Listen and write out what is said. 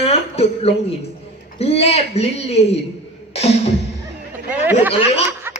ำจุดลงหิน แลบลิ้นเลียหิน พูดอะไรวะ